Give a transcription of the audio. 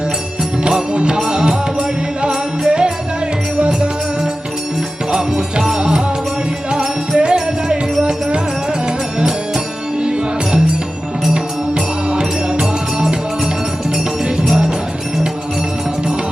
अमुच्या वडिलांचे दैवत, अमुच्या वडिलांचे दैवत. विश्वकर्मा.